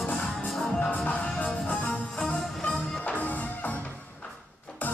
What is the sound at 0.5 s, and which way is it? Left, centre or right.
Music, centre.